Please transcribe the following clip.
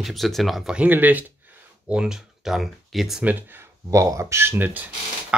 Ich habe es jetzt hier noch einfach hingelegt und dann geht's mit Bauabschnitt